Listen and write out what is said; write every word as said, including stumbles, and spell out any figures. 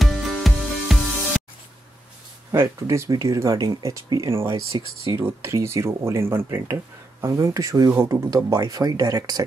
Right, today's video regarding H P Envy six zero three zero all-in-one printer. I'm going to show you how to do the Wi-Fi direct setup.